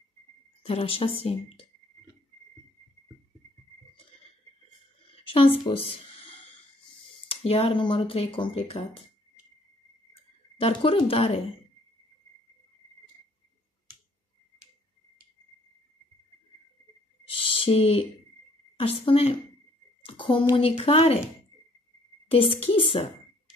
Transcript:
Dar așa simt. Și am spus, iar numărul 3 e complicat. Dar cu răbdare. Și aș spune comunicare deschisă.